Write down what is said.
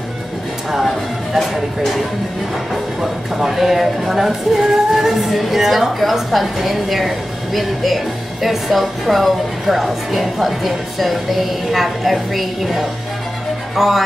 That's gonna be crazy. Come on there, come on out to us. You know? It's with Girls Plugged In, they're really there. They're so pro girls being plugged in. So they have every, you know, on.